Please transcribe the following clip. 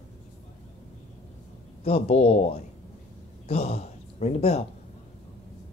Good boy. Good. Ring the bell.